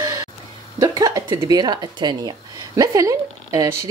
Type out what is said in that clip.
دركا التدبيره الثانية، مثلا.